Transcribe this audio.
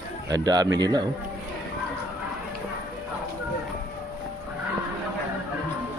Ang dami nila, oh.